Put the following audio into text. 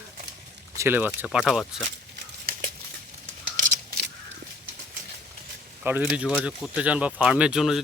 ছেলে বাচ্চা, পাঠা বাচ্চা। কারো যদি যোগাযোগ করতে চান বা ফার্মের জন্য।